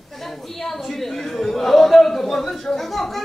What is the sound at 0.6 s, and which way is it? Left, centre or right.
A woman's voice, centre.